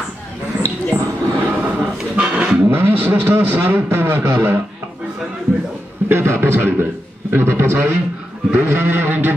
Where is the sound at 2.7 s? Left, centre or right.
Right.